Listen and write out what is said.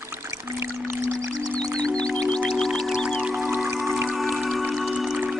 (no speech)